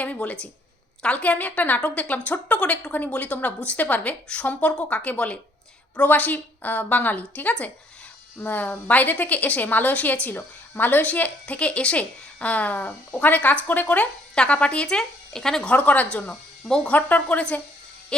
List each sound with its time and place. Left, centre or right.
0.0 s a woman's voice: left
15.7 s a woman's voice: left
16.3 s speech: centre
16.8 s a woman's voice: left
18.1 s music: centre